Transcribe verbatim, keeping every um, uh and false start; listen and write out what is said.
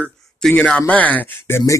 Thing in our mind that makes